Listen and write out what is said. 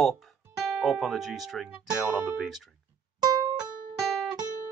Up, up on the G string, down on the B string.